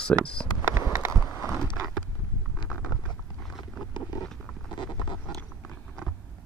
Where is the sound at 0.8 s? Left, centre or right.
Right.